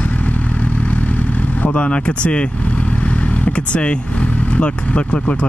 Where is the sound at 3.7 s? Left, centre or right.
Left.